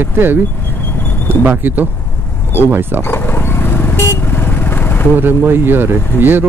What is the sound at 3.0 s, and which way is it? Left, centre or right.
Vehicle, left.